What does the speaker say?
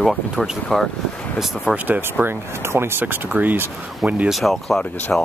Walking towards the car, it's the first day of spring, 26 degrees, windy as hell, cloudy as hell.